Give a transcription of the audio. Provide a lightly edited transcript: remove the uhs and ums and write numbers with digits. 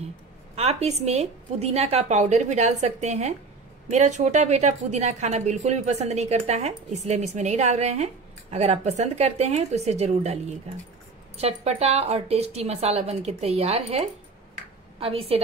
आप इसमें पुदीना का पाउडर भी डाल सकते हैं। मेरा छोटा बेटा पुदीना खाना बिल्कुल भी पसंद नहीं करता है, इसलिए हम इसमें नहीं डाल रहे हैं। अगर आप पसंद करते हैं तो इसे जरूर डालिएगा। चटपटा और टेस्टी मसाला बनके तैयार है। अब इसे